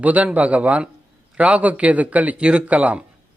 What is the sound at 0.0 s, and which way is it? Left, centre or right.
A man's voice, right.